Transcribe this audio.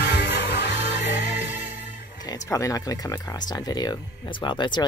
Okay, it's probably not going to come across on video as well, but it's really